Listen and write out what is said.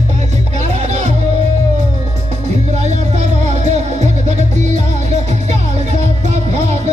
कारण भीमरायाचा वाघ, धगधगती आग, काळजाचा भाग.